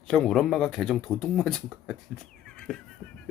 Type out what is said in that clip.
형, 우리 엄마가 계정 도둑 맞은 거 아니지?